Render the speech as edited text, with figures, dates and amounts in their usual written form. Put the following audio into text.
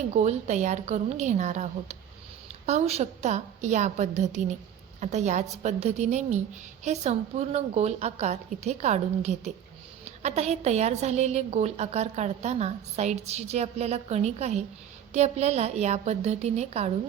गोल तयार करून घेणार आहोत. पाहू शकता या पद्धतीने. आता याच पद्धतीने मी हे संपूर्ण गोल आकार इथे काढून घेते. आता हे तयार झालेले गोल आकार काढताना साईडची जे आपल्याला कणिक आहे ती आपल्याला या पद्धतीने काढून.